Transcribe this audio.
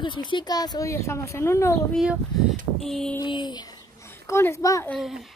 Chicos y chicas, hoy estamos en un nuevo vídeo y ¿cómo les va?